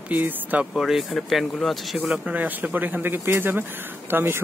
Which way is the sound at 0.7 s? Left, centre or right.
Centre.